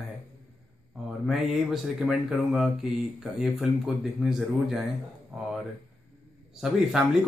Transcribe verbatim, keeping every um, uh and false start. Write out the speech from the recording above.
है। और मैं यही बस रिकमेंड करूँगा कि ये फिल्म को देखने ज़रूर जाएं और सभी फैमिली को।